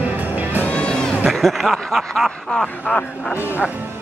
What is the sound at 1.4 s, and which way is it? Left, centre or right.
Speech, centre.